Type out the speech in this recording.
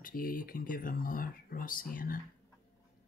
To you, you can give them more raw sienna.